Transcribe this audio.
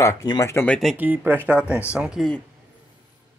Fraquinho, mas também tem que prestar atenção que.